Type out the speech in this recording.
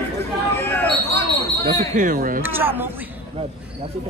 That's a pin, Ray. Good job, Mobley.